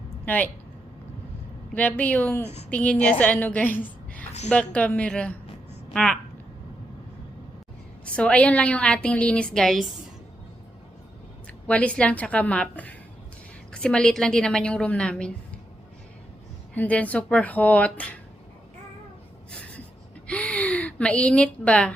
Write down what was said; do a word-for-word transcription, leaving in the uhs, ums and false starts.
Ay. Grabe yung tingin niya sa ano, guys. Back camera. Ah. So, ayun lang yung ating linis, guys. Walis lang tsaka mop. Kasi maliit lang din naman yung room namin. And then, super hot. Mainit ba?